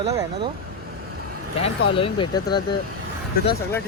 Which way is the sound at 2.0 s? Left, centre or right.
Centre.